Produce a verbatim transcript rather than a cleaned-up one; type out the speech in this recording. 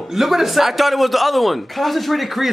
Look what it says. I thought it was the other one. Concentrated creatine.